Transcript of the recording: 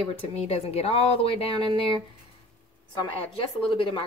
To me doesn't get all the way down in there. So I'm gonna add just a little bit of my